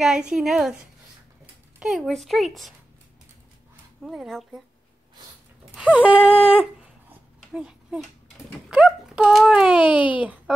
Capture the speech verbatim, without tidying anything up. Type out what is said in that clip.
Guys, he knows. Okay, where's treats? I'm not gonna help you. Good boy.